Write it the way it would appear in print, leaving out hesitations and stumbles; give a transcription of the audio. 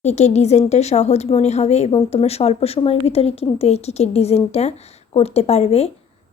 কেকের ডিজাইনটা সহজ মনে হবে এবং তোমরা স্বল্প সময়ের ভিতরে কিন্তু এই কেকের ডিজাইনটা করতে পারবে।